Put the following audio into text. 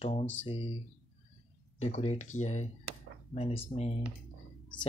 Stone से decorate किया है। मैंने इसमें।